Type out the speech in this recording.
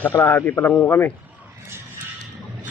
Sa kalahati pa lang ho kami.